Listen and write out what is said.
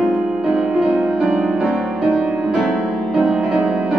(no speech)